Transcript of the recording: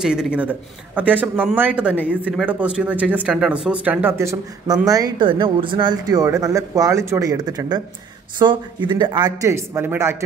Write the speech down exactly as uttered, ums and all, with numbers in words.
ചെയ്തിരിക്കുന്നത്. അത്യാവശ്യം നന്നായിട്ട് തന്നെ ഈ സിനിമയുടെ പോസിറ്റീവ് എന്ന് വെച്ച് കഴിഞ്ഞാൽ സ്റ്റണ്ടാണ്. സോ സ്റ്റണ്ട് അത്യാവശ്യം നന്നായിട്ട് തന്നെ ഒറിജിനാലിറ്റിയോടെ നല്ല ക്വാളിറ്റിയോടെ എടുത്തിട്ടുണ്ട്. സോ ഇതിന്റെ ആക്ടേഴ്സ്, വലിമയുടെ ആക്ടേഴ്സ്.